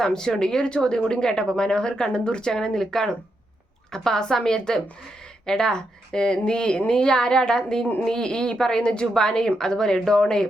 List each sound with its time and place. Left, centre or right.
0.0 s speech: centre